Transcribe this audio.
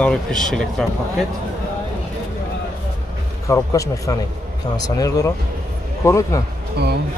Пеш электропакет, коробкаш механик, кондиционер дора. Кор мекунад?